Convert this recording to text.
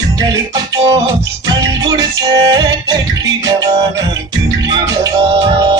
அப்போ மண் குடிச கட்டிடவா நான் கட்டிடவா.